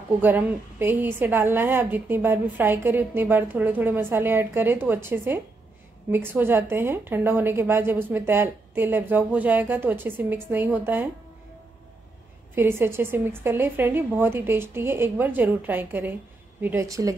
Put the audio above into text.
आपको गरम पे ही इसे डालना है। आप जितनी बार भी फ्राई करें उतनी बार थोड़े थोड़े मसाले ऐड करें तो अच्छे से मिक्स हो जाते हैं। ठंडा होने के बाद जब उसमें तेल एब्जॉर्ब हो जाएगा तो अच्छे से मिक्स नहीं होता है। फिर इसे अच्छे से मिक्स कर ले। फ्रेंड, ये बहुत ही टेस्टी है, एक बार ज़रूर ट्राई करें। वीडियो अच्छी लगी।